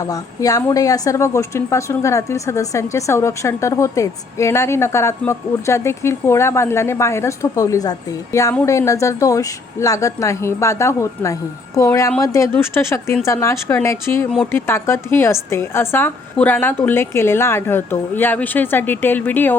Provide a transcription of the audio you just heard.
यामुळे या सर्व गोष्टींपासून घरातील सदस्यांचे संरक्षण तर होतेच, येणारी नकारात्मक ऊर्जा देखील कोवळ्या बांधल्याने बाहेरच थोपवली जाते. यामुळे नजरदोष लागत नाही, बाधा होत नाही. कोवळ्यामध्ये दुष्ट शक्तींचा नाश करण्याची मोठी ताकदही असते असा पुराणात उल्लेख केलेला आढळतो. याविषयीचा डिटेल व्हिडिओ.